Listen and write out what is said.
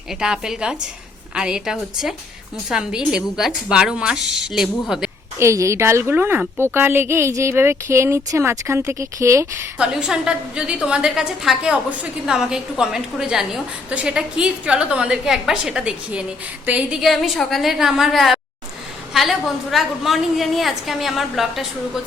এটা আপেল গাছ, আর এটা হচ্ছে মুসাম্বি লেবু গাছ, 12 মাস লেবু হবে। এই যে এই ডালগুলো না পোকা লেগে এই যে এইভাবে খেয়ে নিচ্ছে, মাঝখান থেকে খেয়ে। সলিউশনটা যদি তোমাদের কাছে থাকে অবশ্যই কিন্তু আমাকে একটু কমেন্ট করে জানিও। তো সেটা কি, চলো তোমাদেরকে একবার সেটা দেখিয়ে নিই। তো এইদিকে আমি সকালের আমার হ্যালো বন্ধুরা, গুড মর্নিং জানিয়ে আজকে আমি আমার ব্লগটা শুরু করছি।